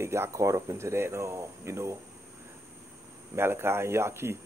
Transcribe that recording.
They got caught up into that, you know, Malachi and Yahki.